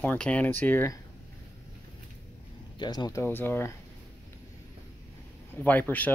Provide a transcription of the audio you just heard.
Horn cannons here. You guys know what those are. Viper shell.